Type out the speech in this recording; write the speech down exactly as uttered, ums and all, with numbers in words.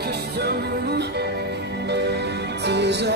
Küstüm.